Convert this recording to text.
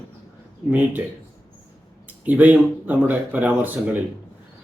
Meet, ഇവയും നമ്മുടെ പരാമർശങ്ങളിൽ.